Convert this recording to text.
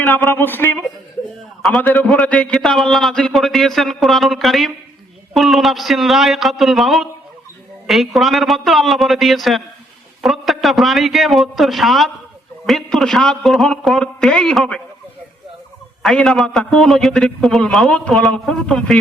আমরা মুসলিম, আমাদের উপরে যে কিতাব আল্লাহ নাজিল করে দিয়েছেন কোরআনুল কারীম, কুল্লু নাফসিন রায়কাতুল মাউত, এই কোরআনের মধ্যে আল্লাহ বলে দিয়েছেন প্রত্যেকটা প্রাণীকে মৃত্যুর স্বাদ গ্রহণ করতেই হবে। আইনামা তাকুনু ইউদরিকুমুল মাউত ওয়ালাউ কুনতুম ফি।